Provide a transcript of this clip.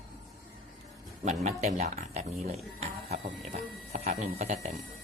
เหมือนมันเต็มแล้วอ่ะแบบนี้เลยอ่ะครับผมเห็นปะสักพักหนึ่งมันก็จะเต็ม